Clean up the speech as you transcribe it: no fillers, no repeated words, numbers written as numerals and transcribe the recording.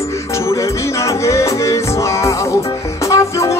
Through them in a haze, wow. If you